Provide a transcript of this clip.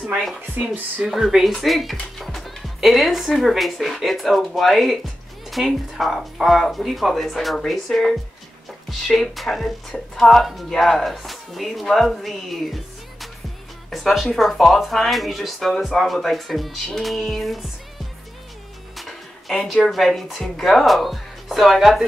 Might seem super basic. It is super basic. It's a white tank top. What do you call this? Like a racer shape kind of top? Yes, we love these. Especially for fall time, you just throw this on with like some jeans and you're ready to go. So I got this.